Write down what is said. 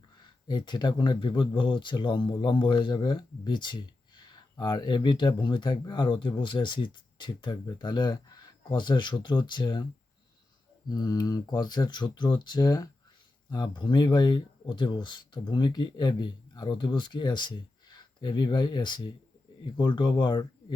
এই থিটা কোণের বিপরীত বাহু হচ্ছে লম্ব, লম্ব হয়ে যাবে বিসি, আর এবিটা ভূমি থাকবে আর অতিভুজ এসি ঠিক থাকবে। তাহলে কসের সূত্র হচ্ছে ভূমি বাই অতিভুজ। তো ভূমি কি এবি আর অতিভুজ কি AC? AB by AC equal to আবার।